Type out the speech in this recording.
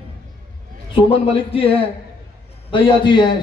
सुमन मलिक जी हैं, दैया जी हैं।